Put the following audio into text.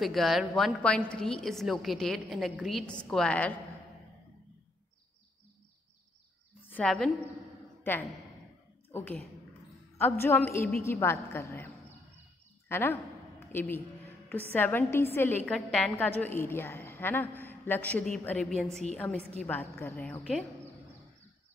Figure 1.3 is located in a grid square 7 10। Okay, अब जो हम AB की बात कर रहे हैं, है ना, AB, तो 70 से लेकर 10 का जो एरिया है, है ना, लक्षद्वीप, अरेबियन सी, हम इसकी बात कर रहे हैं। ओके।